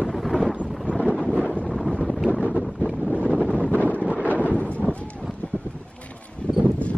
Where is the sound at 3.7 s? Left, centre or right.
Left.